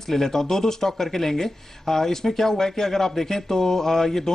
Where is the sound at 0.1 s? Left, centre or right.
Centre.